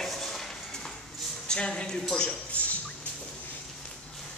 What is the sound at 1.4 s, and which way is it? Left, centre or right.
Speech, centre.